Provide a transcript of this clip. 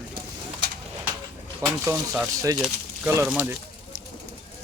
55-60 size आहेत कलरमध्ये.